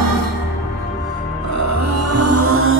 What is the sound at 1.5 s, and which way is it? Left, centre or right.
Music, right.